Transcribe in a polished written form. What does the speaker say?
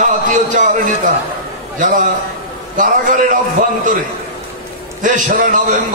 জাতীয় চার নেতা যারা কারাগারের অভ্যন্তরে 3রা নভেম্বর।